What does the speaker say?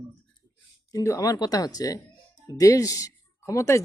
কিন্তু আমার কথা হচ্ছে, দেশ ক্ষমতায়।